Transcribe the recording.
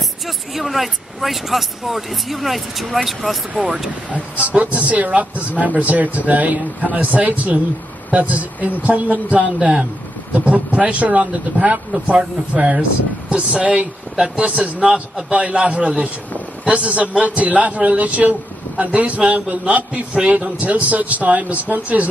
It's just human rights right across the board. It's a human rights issue right across the board. It's good to see Oireachtas members here today, and can I say to them that it's incumbent on them to put pressure on the Department of Foreign Affairs to say that this is not a bilateral issue. This is a multilateral issue, and these men will not be freed until such time as countries